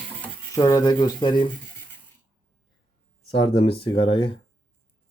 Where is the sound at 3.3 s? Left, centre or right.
Left.